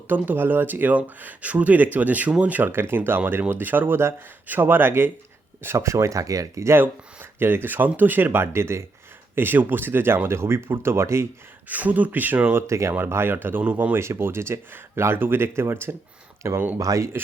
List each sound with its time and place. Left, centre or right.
0.1 s speech: right
2.6 s speech: right
5.7 s speech: right
6.7 s speech: right
8.5 s speech: right
9.3 s speech: right
10.2 s speech: right
11.7 s speech: right
12.5 s speech: right
13.2 s speech: right
13.9 s speech: right
16.7 s speech: right